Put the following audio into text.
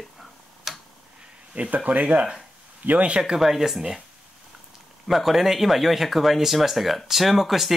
これが400倍ですね。まあこれね、今400倍にしましたが、注目して。